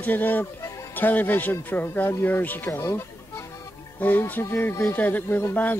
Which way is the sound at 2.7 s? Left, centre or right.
Left.